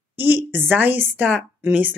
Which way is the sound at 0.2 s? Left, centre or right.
Right.